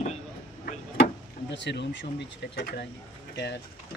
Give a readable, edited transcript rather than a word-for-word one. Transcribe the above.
अंदर से रूम शूम भी चेक कराएंगे, टायर।